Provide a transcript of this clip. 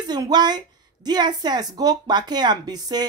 Reason why DSS go kpake am be say.